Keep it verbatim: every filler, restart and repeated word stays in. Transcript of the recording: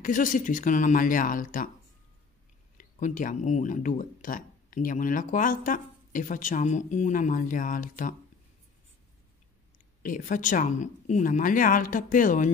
Che sostituiscono una maglia alta. Contiamo una, due, tre, andiamo nella quarta e facciamo una maglia alta e facciamo una maglia alta per ogni.